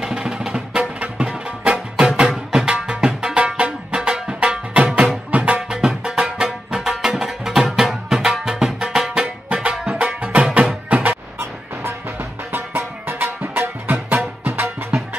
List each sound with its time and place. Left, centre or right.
0.0 s music: centre
5.6 s music: centre
9.5 s music: centre
11.3 s music: right